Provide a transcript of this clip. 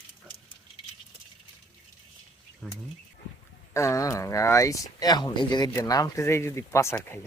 Guys এখন এই জায়গায় নামতে যাই যদি পাসার খাই।